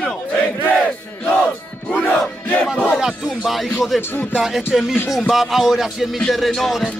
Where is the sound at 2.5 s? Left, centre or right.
Left.